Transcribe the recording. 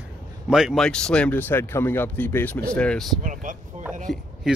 Mike slammed his head coming up the basement stairs. You want a butt before we head out?